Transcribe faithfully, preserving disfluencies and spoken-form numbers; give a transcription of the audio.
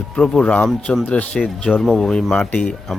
প্রভু রামচন্দ্রের সেই জন্মভূমি মাটি।